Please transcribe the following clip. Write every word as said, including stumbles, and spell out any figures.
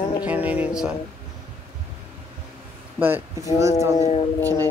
On the Canadian side. But if you lived on the Canadian